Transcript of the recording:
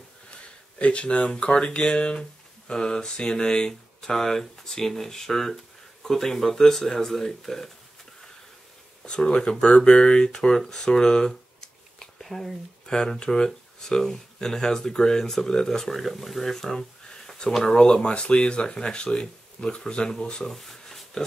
H&M cardigan, C&A tie, C&A shirt. Cool thing about this, it has like that sort of like a Burberry sort of pattern to it. So, and it has the gray and stuff like that. That's where I got my gray from. So when I roll up my sleeves, I can actually look presentable. So that's